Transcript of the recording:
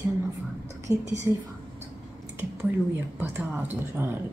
Ti hanno fatto? Che ti sei fatto? Che poi lui ha patato, cioè.